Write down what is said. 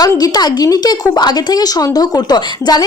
কারণ গীতা গিনিকে খুব আগে থেকে সন্দেহ করতো, জানে।